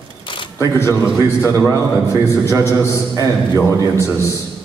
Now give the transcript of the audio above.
Thank you, gentlemen. Please turn around and face the judges and your audiences.